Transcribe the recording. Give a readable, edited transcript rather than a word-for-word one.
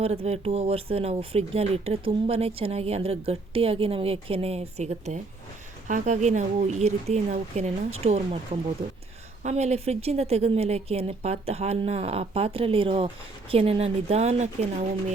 Hour ಅಥವಾ 2 hours ನಾವು ಫ್ರಿಜ್ನಲ್ಲಿ ಇಟ್ಟರೆ ತುಂಬಾ ಚೆನ್ನಾಗಿ, ಅಂದರೆ ಗಟ್ಟಿಯಾಗಿ ನಮಗೆ ಕೆನೆ ಸಿಗುತ್ತೆ. ಹಾಗಾಗಿ ನಾವು ಈ ರೀತಿ ನಾವು ಕೆನೆನ ಸ್ಟೋರ್ ಮಾಡ್ಕೊಬೋದು. ಆಮೇಲೆ ಫ್ರಿಜ್ಜಿಂದ ತೆಗೆದ ಮೇಲೆ ಕೆನೆ ಹಾಲನ್ನ ಆ ಪಾತ್ರೆಯಲ್ಲಿರೋ ಕೆನೆನ ನಿಧಾನಕ್ಕೆ ನಾವು.